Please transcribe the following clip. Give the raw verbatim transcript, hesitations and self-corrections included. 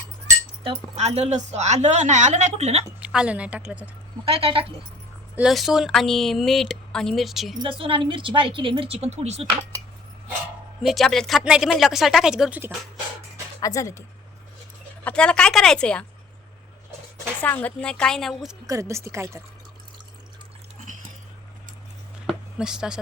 तर आलं लस आलं नाही, आलं नाही कुठलं ना? आलं नाही टाकलं तर. मग काय काय टाकले? लसूण आणि मीठ आणि मिरची. लसूण आणि मिरची बारीक केली, मिरची पण थोडीच होती. मिरची आपल्याला खात नाही ते म्हणलं कशाला टाकायची गरज होती का? आज झालं ते. आता त्याला काय करायचं या? काही सांगत नाही, काय नाही, उगाच करत बसते काय तर. मस्त असं.